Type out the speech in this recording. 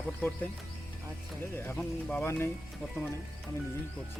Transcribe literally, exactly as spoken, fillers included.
Support করতেন। আচ্ছা। ঠিক আছে, এখন বাবা নেই বর্তমানে, আমি নিজেই করছি।